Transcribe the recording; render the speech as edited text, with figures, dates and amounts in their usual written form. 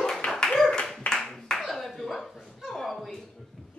Hello everyone, how are we?